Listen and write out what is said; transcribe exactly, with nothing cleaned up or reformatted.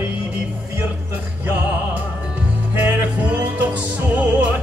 Die veertig jaar en ek voel tog so.